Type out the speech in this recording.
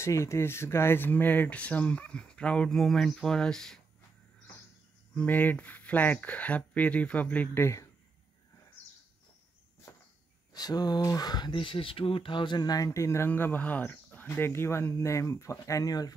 See, these guys made some proud moment for us. Made flag, Happy Republic Day. So this is 2019 Rangabahar. They given name for annual.